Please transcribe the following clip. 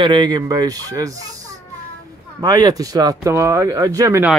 Régenben is, ez... Már ilyet is láttam, a Gemini.